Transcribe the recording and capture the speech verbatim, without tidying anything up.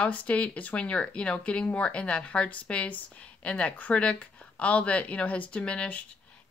State is when you're, you know, getting more in that heart space and that critic, all that, you know, has diminished.